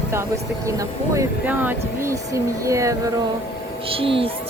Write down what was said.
Так, ось такі напої 5, 8 євро, 6.